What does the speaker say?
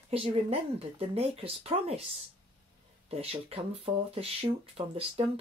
as he remembered the Maker's promise. There shall come forth a shoot from the stump.